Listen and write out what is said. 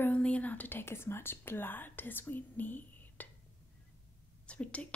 We're only allowed to take as much blood as we need. It's ridiculous.